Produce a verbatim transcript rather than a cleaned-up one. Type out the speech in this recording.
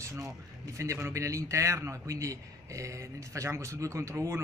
Sono, difendevano bene all'interno e quindi eh, facevamo questo due contro uno.